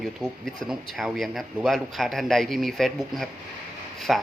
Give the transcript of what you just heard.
YouTube วิษณุชาวเวียงครับ หรือว่าลูกค้าท่านใดที่มี Facebook นะครับ ฝาก